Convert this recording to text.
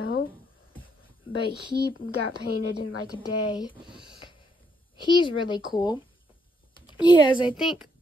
But he got painted in like a day. He's really cool. He has, I think,